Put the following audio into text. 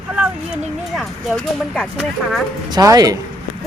ถ้าเรายืนนิ่งๆอ่ะ เดี๋ยวยุงมันกัดใช่ไหมคะ ใช่